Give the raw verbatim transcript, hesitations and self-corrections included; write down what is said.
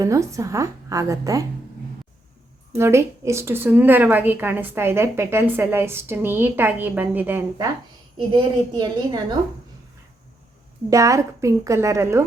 ಸಹ ಆಗತ್ತೆ. ನೋಡಿ, ಎಷ್ಟು ಸುಂದರವಾಗಿ ಕಾಣಿಸ್ತಾ ಇದೆ. ಪೆಟಲ್ಸ್ ಎಲ್ಲ ಎಷ್ಟು ನೀಟಾಗಿ ಬಂದಿದೆ ಅಂತ. ಇದೇ ರೀತಿಯಲ್ಲಿ ನಾನು ಡಾರ್ಕ್ ಪಿಂಕ್ ಕಲರಲ್ಲೂ.